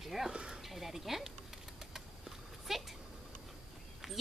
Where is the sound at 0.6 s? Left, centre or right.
Centre.